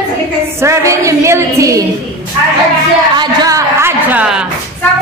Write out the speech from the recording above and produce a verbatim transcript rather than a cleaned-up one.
Serving humility. Aja, aja.